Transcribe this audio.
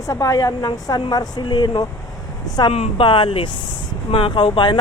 Sa bayan ng San Marcelino, Zambales, mga kaubayan.